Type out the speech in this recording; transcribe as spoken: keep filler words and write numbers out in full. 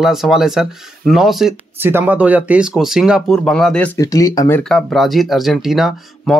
अगला सवाल है सर, नौ सितंबर दो हज़ार तेईस को Singapore, Bangladesh, Italy, America, Brazil, Argentina,